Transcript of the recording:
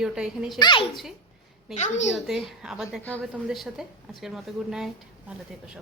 ভিডিওটা এখানেই শেষ করছি। নেক্সট ভিডিওতে আবার দেখা হবে তোমাদের সাথে। আজকের মতো গুড নাইট, ভালো থেকো সবাই।